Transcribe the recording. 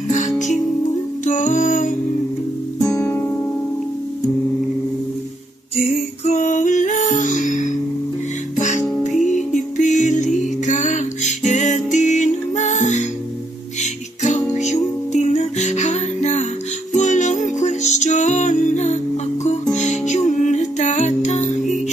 Aking mundo. Di ko alam ba't pinipili ka, eh di naman ikaw yung tinadhana. Walang question na ako yung natatahi.